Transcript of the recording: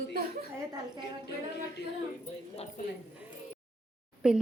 పెళ్ళి.